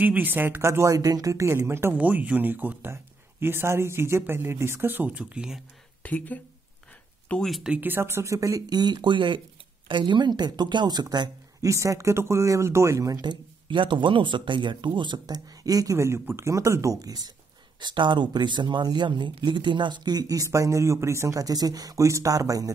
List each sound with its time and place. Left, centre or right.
0.0 s speech: right
2.0 s speech: centre
6.0 s speech: centre
7.4 s speech: centre
7.7 s speech: right
11.6 s speech: right
13.2 s speech: right
17.7 s speech: right